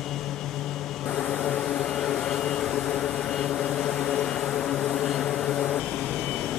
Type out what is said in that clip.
(no speech)